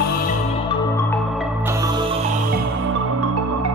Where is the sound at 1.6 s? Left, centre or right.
Centre.